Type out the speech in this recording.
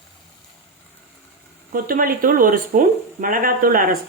கொத்தமல்லி தூள் 1 ஸ்பூன், மிளகாத்தூள் அரை.